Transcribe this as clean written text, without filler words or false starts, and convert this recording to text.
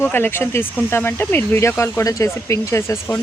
Collection తీసుకుంటామంటే మీరు video call కూడా చేసి పింగ్ చేసేసుకోండి.